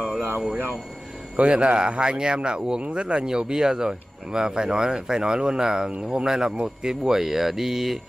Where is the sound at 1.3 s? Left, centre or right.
Right.